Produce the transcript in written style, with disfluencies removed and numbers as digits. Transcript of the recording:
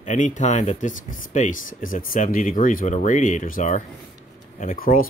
Anytime that this space is at 70 degrees where the radiators are, and the crawl